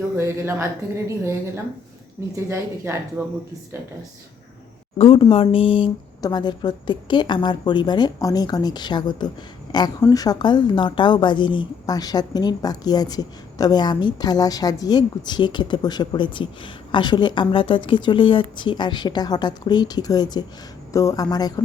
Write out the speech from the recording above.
হয়ে গেলাম, অর্ধেক রেডি হয়ে গেলাম। নিচে যাই, দেখি আর্যবাবুর কি status. Good morning, তোমাদের প্রত্যেককে আমার পরিবারে অনেক অনেক স্বাগত। এখন সকাল 9টাও বাজেনি, 5-7 মিনিট বাকি আছে। তবে আমি থালা সাজিয়ে গুছিয়ে খেতে বসে পড়েছি। আসলে আমরা তো আজকে চলে যাচ্ছি, আর সেটা হঠাৎ করেই ঠিক হয়েছে। তো আমার এখন